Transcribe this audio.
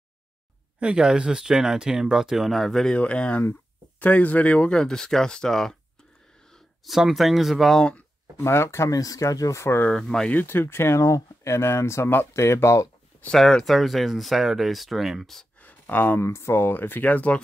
Hey guys, this is J19 brought to you in our video, and today's video we're going to discuss some things about my upcoming schedule for my YouTube channel, and then some update about Saturday, Thursdays and Saturday streams. So if you guys look